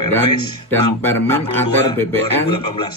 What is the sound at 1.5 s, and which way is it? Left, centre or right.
Speech, centre.